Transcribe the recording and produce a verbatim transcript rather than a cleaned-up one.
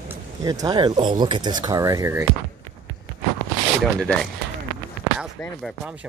You're tired. Oh, look at this car right here, Gracie. How you doing today? Outstanding, but I promise you.